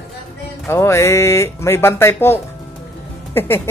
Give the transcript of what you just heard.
Oo, eh, may bantay po.